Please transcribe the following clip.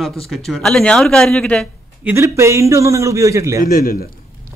Sketch. അല്ല, ഞാൻ ഒരു കാര്യം ചോദിക്കട്ടെ, ഇതിൽ പെയിന്റ് ഒന്നും നിങ്ങൾ ഉപയോഗിച്ചിട്ടില്ല? ഇല്ല ഇല്ല ഇല്ല.